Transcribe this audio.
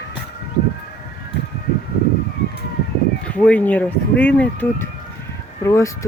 Хвойні рослини тут просто.